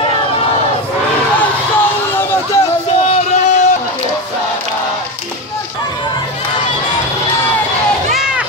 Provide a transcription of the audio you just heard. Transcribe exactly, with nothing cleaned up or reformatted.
الثورة ما تتسارعش.